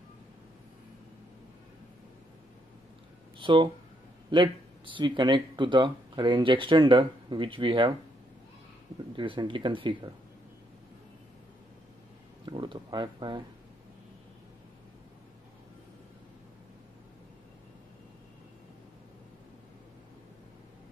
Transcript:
So let's we connect to the range extender which we have recently configured. Go to the Wi-Fi.